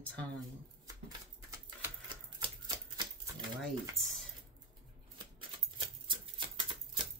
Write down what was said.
Time. Right.